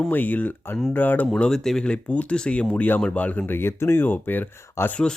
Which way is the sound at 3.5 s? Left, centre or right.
Left.